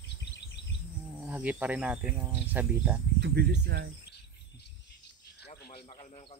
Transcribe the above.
Hagi pa rin natin ang sabitan. Bilis ay. Yan, kumalma-kalma ng.